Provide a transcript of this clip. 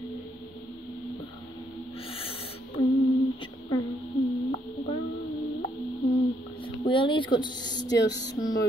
We at least got to steal smoke.